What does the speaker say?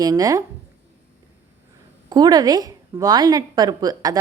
கூடவே வால்நட் பருப்பு,